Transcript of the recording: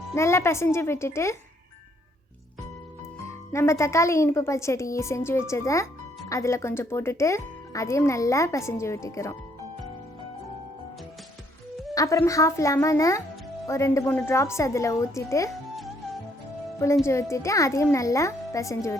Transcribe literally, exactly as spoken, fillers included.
நல்லா பிசைஞ்சு விட்டுட்டு நம்ம தக்காளி இனிப்பு பச்சடி செஞ்சு வச்சதை அதில் கொஞ்சம் போட்டுட்டு அதையும் நல்லா பிசைஞ்சு விட்டுக்கிறோம். அப்புறம் ஹாஃப் லெமனை ஒரு ரெண்டு மூணு ட்ராப்ஸ் அதில் ஊற்றிட்டு புழிஞ்சு ஊற்றிட்டு அதையும் நல்லா பிசைஞ்சு.